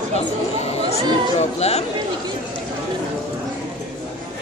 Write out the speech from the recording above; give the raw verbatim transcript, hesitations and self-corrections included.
No problem.